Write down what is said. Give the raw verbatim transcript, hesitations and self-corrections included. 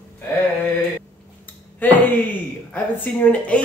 Hey! Hey! I haven't seen you in